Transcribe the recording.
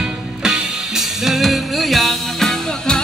เธอลืมหรือยังเมื่อค